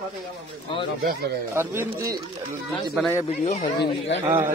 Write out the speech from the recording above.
और अरविंद जी बनाइए वीडियो अरविंद जी का। हाँ।